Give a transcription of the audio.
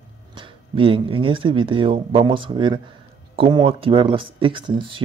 Bien, en este video vamos a ver cómo activar las extensiones.